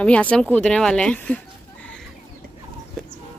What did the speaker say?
अब यहाँ से हम कूदने वाले हैं।